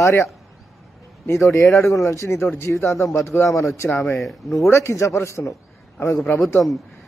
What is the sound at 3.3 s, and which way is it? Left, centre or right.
Speech, left.